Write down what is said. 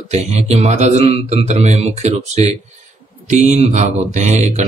हैं कि मादा जनन तंत्र में मुख्य रूप से तीन भाग होते हैं, एक।